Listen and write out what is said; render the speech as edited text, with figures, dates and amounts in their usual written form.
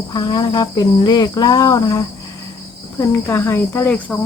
ผานะคะ เป็นเลขเล่านะคะ เพิ่นก็ให้แตะเลขสอง